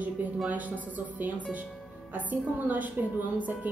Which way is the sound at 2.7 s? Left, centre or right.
Right.